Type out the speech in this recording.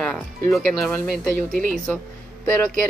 lo que normalmente yo utilizo, pero quería